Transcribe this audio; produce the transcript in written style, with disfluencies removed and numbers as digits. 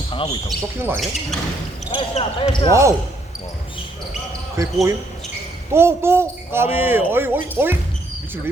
당하고 있다고. 썩히는 거 아니야? 와우. 그게 꼬임? 또 또? 까비. 어이 어이 어이. 미친.